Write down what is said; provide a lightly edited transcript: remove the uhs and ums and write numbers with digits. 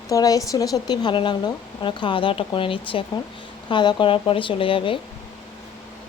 তো ওরা এসেছিলো, সত্যি ভালো লাগলো। ওরা খাওয়া দাওয়াটা করে নিচ্ছে এখন, খাওয়া দাওয়া করার পরে চলে যাবে।